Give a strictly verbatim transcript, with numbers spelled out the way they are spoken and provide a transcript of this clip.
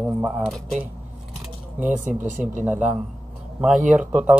Maarte. Ngayon, simple-simple na lang. Mga year two thousand.